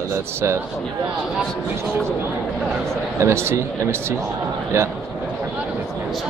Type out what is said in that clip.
That's sad. MST, MST, yeah.